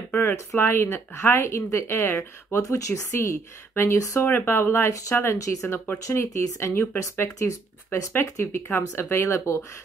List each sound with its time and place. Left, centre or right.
0.1 s speech: left
2.6 s speech: left
7.0 s speech: left